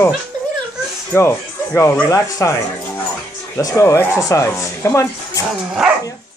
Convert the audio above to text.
Go. Go. Go. Relax time. Let's go. Exercise. Come on.